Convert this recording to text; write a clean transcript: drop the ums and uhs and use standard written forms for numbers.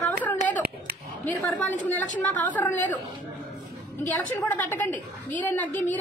అవసరం లేదు. మీరు పరిపాలించుకునే ఎలక్షన్ మాకు అవసరం లేదు. ఇంక ఎలక్షన్ కూడా పెట్టకండి. మీరే నగ్గి మీరే.